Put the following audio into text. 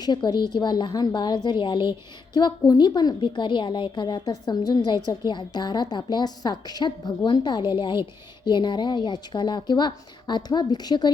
भिक्षेकरी किंवा लहान बाळ जरी आले किंवा कोणी पण भिकारी आला एखादा, तर समजून जायचं की दारात आपल्या साक्षात भगवंत आलेले आहेत. येणाऱ्या याचकाला किंवा अथवा भिक्षेकरी.